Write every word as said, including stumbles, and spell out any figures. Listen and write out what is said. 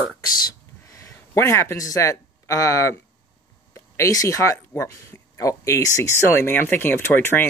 Works. What happens is that uh, A C Hot, well, oh, A C, silly me, I'm thinking of Toy Train.